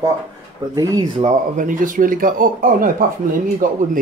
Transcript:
But these lot have only just really got up. Oh no, apart from Liam, you got up with me.